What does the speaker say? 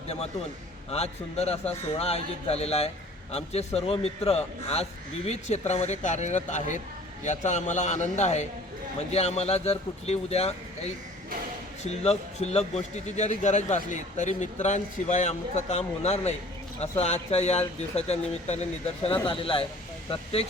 माध्यमातून आज सुंदर असा सोहळा आयोजित झालेला आहे. आमचे सर्व मित्र आज विविध क्षेत्रामध्ये कार्यरत आहेत, याचा आम्हाला आनंद आहे. म्हणजे आम्हाला जर कुठली उद्या काही क्षुल्लक क्षुल्लक गोष्टीची जरी गरज भासली तरी मित्रांशिवाय आमचं काम होणार नाही, असं आजच्या या दिवसाच्या निमित्ताने निदर्शनात आलेलं आहे. प्रत्येक.